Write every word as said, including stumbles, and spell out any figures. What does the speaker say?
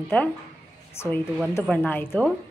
ಅಂತ. ಸೊ ಇದು ಒಂದು ಬಣ್ಣ ಆಯಿತು.